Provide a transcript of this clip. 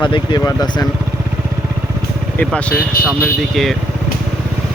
দেখতে পারতেছেন এ পাশে সামনের দিকে।